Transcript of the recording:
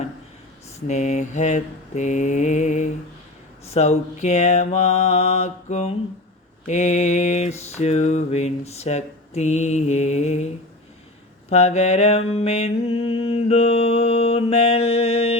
സ്നേഹത്തെ സൗഖ്യമാക്കും യേശുവിൻ ശക്തിയെ പകരം എന്തു.